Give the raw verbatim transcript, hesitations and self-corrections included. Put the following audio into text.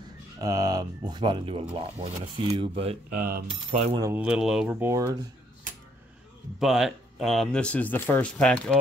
Um, we bought into a lot more than a few, but um, probably went a little overboard. But um, this is the first pack. Oh,